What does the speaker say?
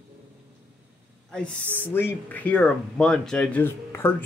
I sleep here a bunch. I just perch.